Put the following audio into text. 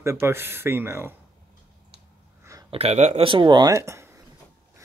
They're both female. Okay, that's all right.